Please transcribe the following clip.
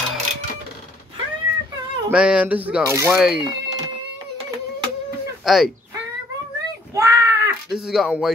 Man, this has gotten way... Hey. This has gotten way